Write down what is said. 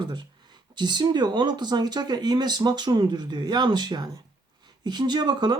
Cisim diyor O noktasından geçerken ivmesi maksimumdur diyor. Yanlış yani. İkinciye bakalım.